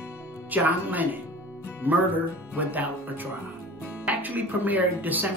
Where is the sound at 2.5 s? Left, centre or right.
Right.